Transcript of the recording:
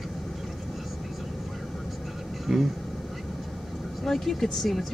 Like you could see with